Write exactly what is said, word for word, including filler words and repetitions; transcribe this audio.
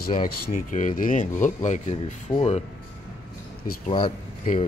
Exact sneaker. They didn't look like it before. This black pair.